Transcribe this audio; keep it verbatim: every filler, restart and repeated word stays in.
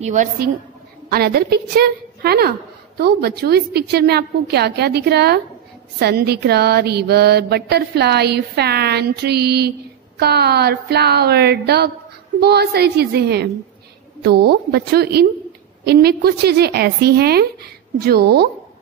You are seeing another picture, है ना? तो बच्चों, इस पिक्चर में आपको क्या क्या दिख रहा? सन दिख रहा, river, butterfly, fan, tree, car, flower, duck, बहुत सारी चीजें हैं। तो बच्चों, इन इनमें कुछ चीजें ऐसी हैं जो।